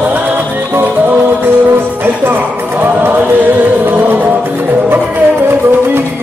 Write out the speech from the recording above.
Ẹ̀ta.